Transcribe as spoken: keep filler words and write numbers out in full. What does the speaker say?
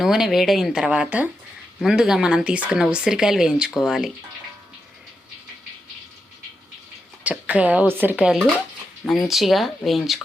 నూనె వేడైన తర్వాత ముందుగా మనం తీసుకున్న ఉసిరికాయలు వేయించుకోవాలి. చక్కగా ఉసిరికాయలు మంచిగా వేయించుకో.